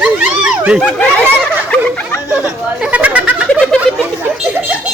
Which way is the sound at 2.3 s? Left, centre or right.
Centre.